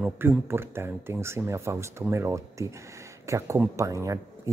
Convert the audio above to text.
Più importante insieme a Fausto Melotti, che accompagna